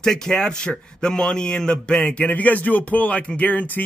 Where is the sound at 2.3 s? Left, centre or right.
Left.